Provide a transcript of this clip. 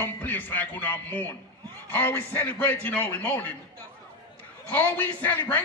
Some place like on our moon. How we celebrating, how we moaning? How we celebrating?